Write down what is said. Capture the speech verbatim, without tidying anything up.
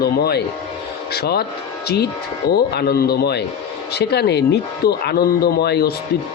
আনন্দময়, সৎ, চিৎ ও আনন্দময়। সেখানে নিত্য আনন্দময় অস্তিত্ব।